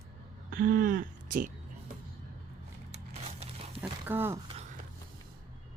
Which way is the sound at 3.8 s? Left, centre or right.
Centre.